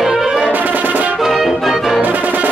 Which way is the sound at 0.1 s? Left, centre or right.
Centre.